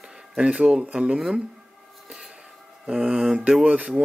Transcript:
And it's all aluminum. There was